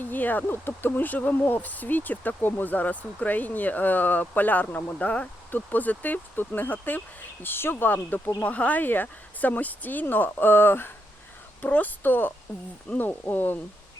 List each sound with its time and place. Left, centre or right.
0.0 s speech: left